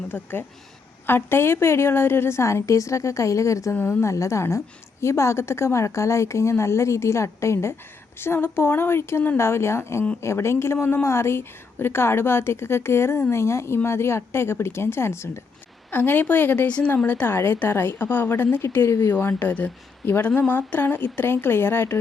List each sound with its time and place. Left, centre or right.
0.1 s a woman's voice: left
15.9 s a woman's voice: left
19.3 s a woman's voice: left